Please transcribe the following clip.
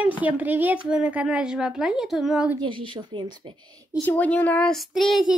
Всем привет, вы на канале Живая Планета, ну а где же еще, в принципе. И сегодня у нас третья